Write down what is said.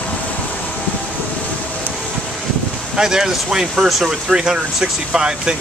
Hi there, this is Wayne Purser with 365 Things.